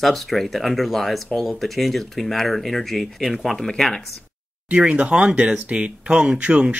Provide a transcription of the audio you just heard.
Substrate that underlies all of the changes between matter and energy in quantum mechanics. During the Han Dynasty, Tong Chung.